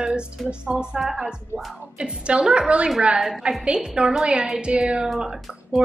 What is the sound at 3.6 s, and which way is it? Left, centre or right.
A woman's voice, centre.